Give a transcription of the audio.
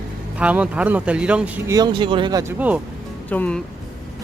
다음은 다른 호텔, 이 형식으로 해가지고 좀.